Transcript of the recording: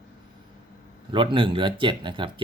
ลด 1 เหลือ 7 นะครับ